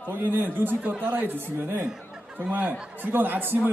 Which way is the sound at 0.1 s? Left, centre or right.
Right.